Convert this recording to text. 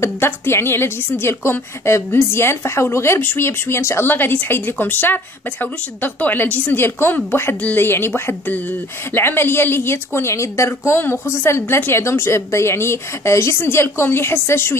بالضغط يعني على الجسم ديالكم مزيان، فحاولوا غير بشوية بشوية ان شاء الله غادي تحيد لكم الشعر. ما تحاولوش تضغطوا على الجسم ديالكم بواحد العملية اللي هي تكون يعني تضركم، وخصوصا البنات اللي عندهم يعني جسم ديالكم اللي حساس شوية.